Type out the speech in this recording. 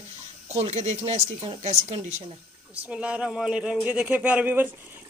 खोल के देखना है इसकी कैसी कंडीशन है। बिस्मिल्लाहिर्रहमानिर्रहीम। ये देखिए प्यारे व्यूअर्स,